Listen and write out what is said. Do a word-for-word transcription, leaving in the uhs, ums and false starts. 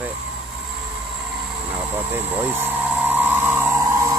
Knalpote boys.